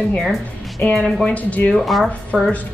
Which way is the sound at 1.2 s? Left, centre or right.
Left.